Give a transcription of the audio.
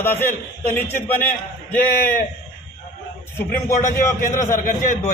असेल तर निश्चितपणे जे सुप्रीम कोर्टाचे व केंद्र सरकारचे.